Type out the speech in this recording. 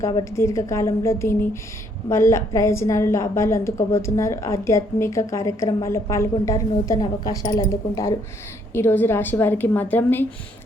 కాబట్టి దీర్ఘకాలంలో దీని వల్ల ప్రయోజనాలు, లాభాలు అందుకోబోతున్నారు. ఆధ్యాత్మిక కార్యక్రమాల్లో పాల్గొంటారు. నూతన అవకాశాలు అందుకుంటారు. ఈరోజు రాశి వారికి మాత్రమే.